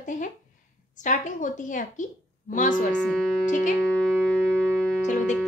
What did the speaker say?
हैं। स्टार्टिंग होती है आपकी माँ स्वर से, ठीक है। चलो देखते।